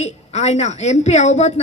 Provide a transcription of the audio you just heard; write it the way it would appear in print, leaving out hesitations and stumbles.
ఆయన ఎంపీ అవబోతున్నారు.